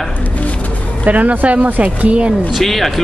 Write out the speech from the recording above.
Pero no sabemos si aquí en... Sí, aquí.